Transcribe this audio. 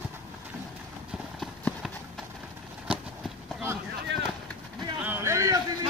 Neljä.